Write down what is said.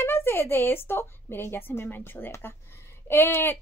Ganas de esto. Miren, ya se me manchó de acá.